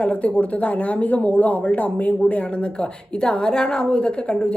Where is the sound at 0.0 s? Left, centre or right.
Left.